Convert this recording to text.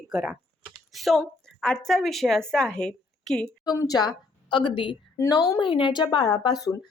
करा. सो आजचा विषय असा आहे की तुमच्या अगदी 9 महिन्याच्या बाळापासून.